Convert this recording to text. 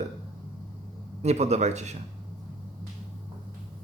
Nie poddawajcie się.